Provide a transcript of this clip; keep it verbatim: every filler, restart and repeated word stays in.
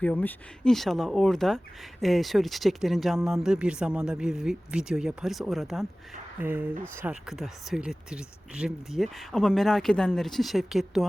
Yapıyormuş. İnşallah orada e, şöyle çiçeklerin canlandığı bir zamanda bir video yaparız. Oradan e, şarkı da söylettiririm diye. Ama merak edenler için Şevket Doğan.